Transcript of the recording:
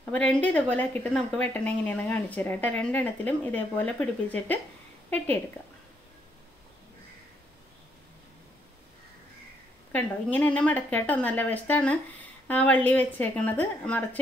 അപ്പോൾ രണ്ട് ഇതേപോലെ ആക്കിയിട്ട് നമുക്ക് വെട്ടണ എങ്ങനെയാണെന്ന് കാണിച്ചു തരാം കേട്ടോ. രണ്ടെണ്ണത്തിലും ഇതേപോലെ പിടിപ്പിച്ചിട്ട് വെട്ടിയെടുക്കാം. കണ്ടോ, ഇങ്ങനെ തന്നെ മടക്കുക കേട്ടോ. നല്ല വശത്താണ് ആ വള്ളി വെച്ചേക്കണത്. മറിച്ച്.